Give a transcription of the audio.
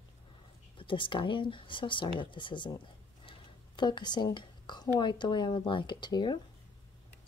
Put this guy in. So sorry that this isn't focusing quite the way I would like it to.